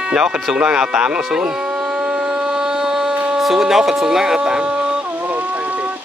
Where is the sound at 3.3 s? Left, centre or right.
Centre.